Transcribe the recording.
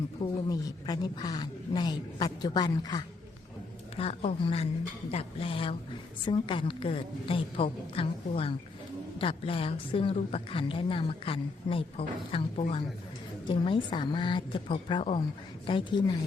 ผู้มีพระนิพพานในปัจจุบันค่ะ พระองค์นั้นดับแล้วซึ่งการเกิดในภพทั้งปวง ดับแล้วซึ่งรูปขันธ์และนามขันธ์ในภพทั้งปวง จึงไม่สามารถจะพบพระองค์ได้ที่ไหน